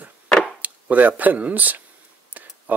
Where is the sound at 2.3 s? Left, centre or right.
Right.